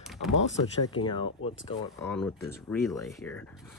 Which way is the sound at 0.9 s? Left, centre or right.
Centre.